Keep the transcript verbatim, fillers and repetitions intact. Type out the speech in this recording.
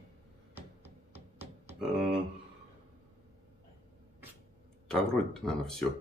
Да вроде, наверное, все.